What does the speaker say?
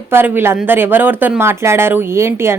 చెప్పారు, వీళ్ళందరూ ఎవరెవరితో మాట్లాడారు ఏంటి అని.